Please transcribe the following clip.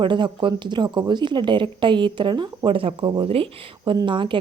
ಒಡೆದು ಹಾಕ್ಕೊಂತಿದ್ರು ಹಾಕ್ಕೋಬೋದು, ಇಲ್ಲ ಡೈರೆಕ್ಟಾಗಿ ಈ ಥರನ ಒಡೆದು ಹಾಕ್ಕೋಬೋದು ರೀ. ಒಂದು 4.